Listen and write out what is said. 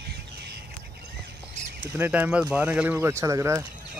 इतने टाइम बाद बाहर निकल के मेरे को अच्छा लग रहा है।